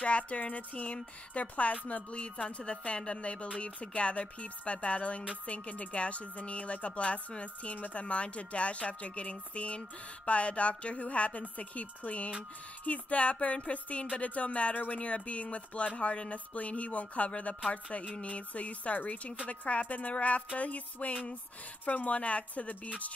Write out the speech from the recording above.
Raptor in a team, their plasma bleeds onto the fandom they believe to gather peeps by battling the sink into gashes and E like a blasphemous teen with a mind to dash after getting seen by a doctor who happens to keep clean. He's dapper and pristine, but it don't matter when you're a being with blood, heart, and a spleen. He won't cover the parts that you need, so you start reaching for the crap in the raft that he swings from one act to the beach.